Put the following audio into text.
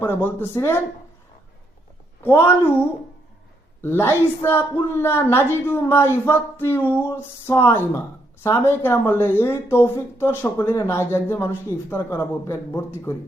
পরে বলতেছিলেন, ক্বালু লাইসা কুলনা নাজিদু মা ইফাত্তিরু সাইমা। সাহাবায়ে কেরাম বললে, এই তৌফিক তো সকলের নাই যে একজন মানুষকে ইফতার করাবো, পেট ভর্তি করি।